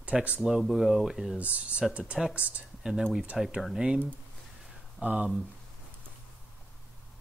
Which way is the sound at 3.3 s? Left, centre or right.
Centre.